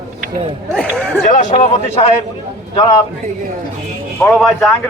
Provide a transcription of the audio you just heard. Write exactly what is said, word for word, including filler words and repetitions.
জেলা সভাপতি সাহেব জনাব বড় ভাই জাহাঙ্গীর।